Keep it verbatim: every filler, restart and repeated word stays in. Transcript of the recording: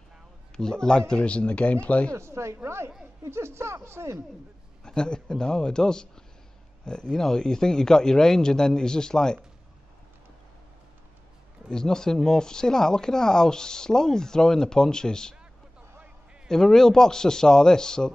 lag there is in the gameplay. Straight right. He just taps him. No, it does. Uh, you know, you think you got your range, and then he's just like, there's nothing more. See that? Look at that, how slow they're throwing the punches. If a real boxer saw this,